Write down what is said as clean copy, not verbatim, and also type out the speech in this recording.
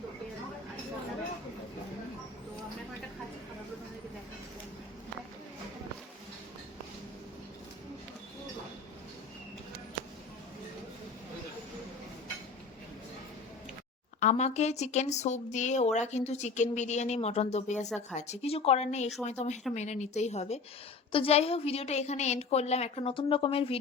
তো আমরা এখন এটা খাচ্ছি, খাবারগুলো তোমাদেরকে দেখাচ্ছি। আমাকে চিকেন স্যুপ দিয়ে ওরা কিন্তু চিকেন বিরিয়ানি, মটন দোপিয়াসা খাচ্ছে। কিছু করার নেই, এই সময় তো আমার এটা মেনে নিতেই হবে। তো যাই হোক, ভিডিওটা এখানে এন্ড করলাম। একটা নতুন রকমের ভিডিও।